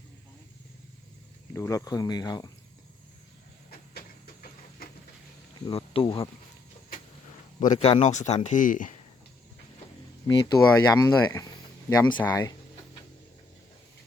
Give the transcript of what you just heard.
ดูรถเครื่องมือเขา รถตู้ครับ บริการนอกสถานที่ มีตัวย้ำด้วย ย้ำสาย